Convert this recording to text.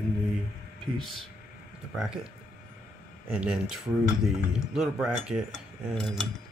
In the piece, the bracket, and then through the little bracket and